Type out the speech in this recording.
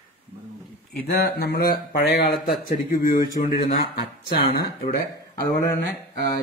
ഇത് നമ്മൾ പഴയ കാലത്ത് അച്ചടിക്ക് ഉപയോഗിച്ചുകൊണ്ടിരുന്ന അച്ചാണ് ഇവിടെ. അതുപോലെ തന്നെ.